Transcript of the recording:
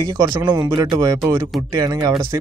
എനിക്ക് കുറച്ചും കൂടെ മുമ്പിലോട്ട് പോയപ്പോൾ ഒരു കുട്ടിയാണെങ്കിൽ അവിടെ.